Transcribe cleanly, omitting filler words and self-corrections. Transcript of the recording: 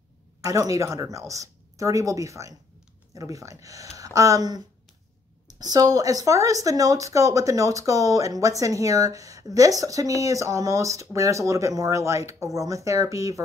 I don't need 100 mils. 30 will be fine. It'll be fine. So as far as the notes go, what the notes go and what's in here, this to me is almost wears a little bit more like aromatherapy.